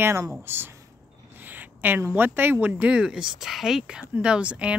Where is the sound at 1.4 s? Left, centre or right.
Right.